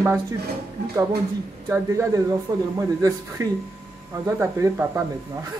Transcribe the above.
Masturbe, nous t'avons dit, tu as déjà des enfants dans le monde des esprits. On doit t'appeler papa maintenant.